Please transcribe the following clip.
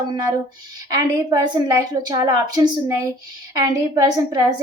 ఉన్నారు. అండ్ ఈ పర్సన్ లైఫ్లో చాలా ఆప్షన్స్ ఉన్నాయి. అండ్ ఈ పర్సన్.